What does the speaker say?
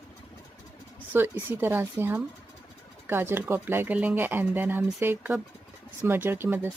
सो इसी तरह से हम काजल को अप्लाई कर लेंगे एंड then हम इसे एक स्मजर की मदद।